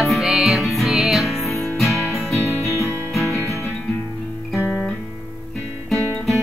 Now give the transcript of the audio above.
Tears.